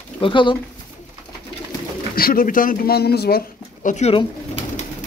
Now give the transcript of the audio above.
Bakalım. Şurada bir tane dumanlımız var. Atıyorum.